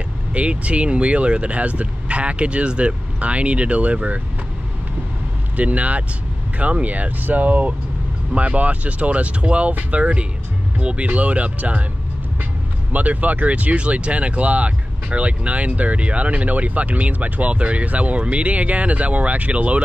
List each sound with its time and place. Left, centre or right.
0.3 s speech: right
5.6 s speech: right
12.9 s speech: right